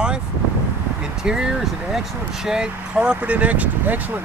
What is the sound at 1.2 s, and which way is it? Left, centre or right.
Speech, centre.